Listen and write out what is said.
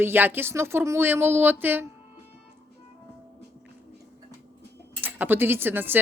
Якісно формуємо лоти. А подивіться на це.